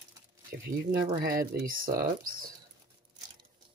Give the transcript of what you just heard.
If you've never had these subs,